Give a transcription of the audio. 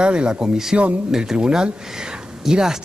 De la comisión, del tribunal, ir hasta